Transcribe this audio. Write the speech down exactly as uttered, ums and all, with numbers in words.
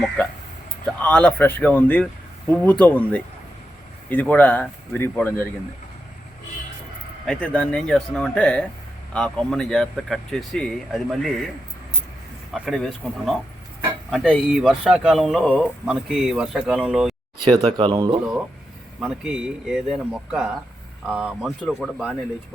మొక్క చాలా ఫ్రెష్గా ఉంది, పువ్వుతో ఉంది. ఇది కూడా విరిగిపోవడం జరిగింది. అయితే దాన్ని ఏం చేస్తున్నామంటే ఆ కొమ్మని జాగ్రత్త కట్ చేసి అది మళ్ళీ అక్కడే వేసుకుంటున్నాం. అంటే ఈ వర్షాకాలంలో మనకి వర్షాకాలంలో శీతాకాలంలో మనకి ఏదైనా మొక్క ఆ మంచులో కూడా బాగానే లేచిపోతుంది.